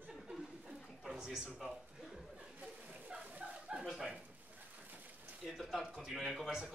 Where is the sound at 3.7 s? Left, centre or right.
Centre.